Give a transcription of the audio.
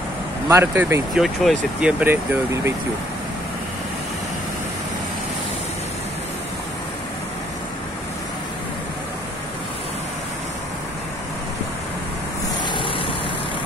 Martes 28 de septiembre de 2021.